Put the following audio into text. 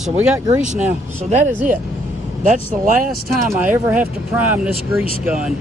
So we got grease now. So that is it. That's the last time I ever have to prime this grease gun.